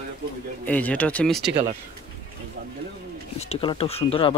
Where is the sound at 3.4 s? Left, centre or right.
Left.